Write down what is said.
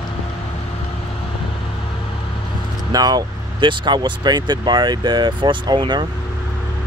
Now, this car was painted by the first owner.